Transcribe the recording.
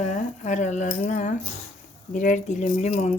Aralarına birer dilim limon.